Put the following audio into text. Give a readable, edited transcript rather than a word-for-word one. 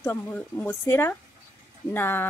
Musira na.